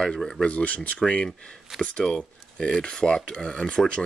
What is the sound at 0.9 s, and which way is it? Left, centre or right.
Speech, left.